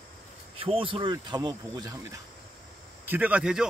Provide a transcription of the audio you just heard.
효소를 담아보고자 합니다. 기대가 되죠?